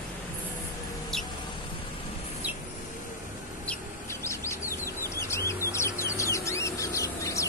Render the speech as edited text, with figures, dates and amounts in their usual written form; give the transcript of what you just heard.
(no speech)